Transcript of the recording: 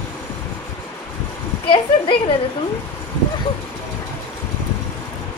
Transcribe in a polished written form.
कैसे देख रहे थे तुम?